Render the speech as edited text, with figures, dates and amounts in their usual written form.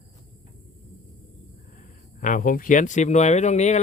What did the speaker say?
ผมเขียน10หน่วยไว้ตรงนี้ก็